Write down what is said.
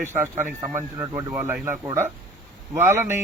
రాష్ట్రానికి సంబంధించినటువంటి వాళ్ళు అయినా కూడా వాళ్ళని.